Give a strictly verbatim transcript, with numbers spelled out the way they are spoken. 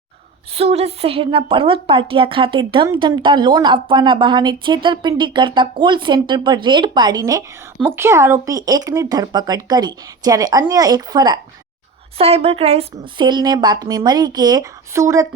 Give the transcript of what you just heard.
સુરત શહેરના પર્વત પાટિયા ખાતે ધમધમતા લોન આપવાના બહાને છેતરપિંડી કરતા કોલ સેન્ટર પર રેડ પાડીને મુખ્ય આરોપી એકની ધરપકડ કરી, જ્યારે અન્ય એક ફરાર. સાયબર ક્રાઇમ સેલને બાતમી મળી કે સુરત.